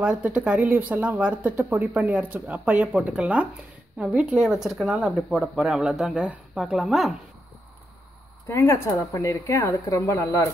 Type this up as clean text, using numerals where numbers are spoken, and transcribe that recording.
வறுத்துட்டு கறி லீவ்ஸ் எல்லாம் வறுத்துட்டு பொடி பண்ணி அரைச்சி அப்பையே போட்டுக்கலாம். நான் வீட்டிலேயே வச்சுருக்கனால அப்படி போட போகிறேன், அவ்வளோதாங்க. பார்க்கலாமா? தேங்காய் சாதம் பண்ணியிருக்கேன், அதுக்கு ரொம்ப நல்லாயிருக்கும்.